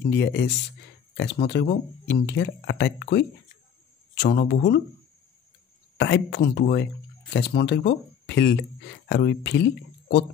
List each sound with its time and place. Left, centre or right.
0.1 s speech: left
5.9 s speech: left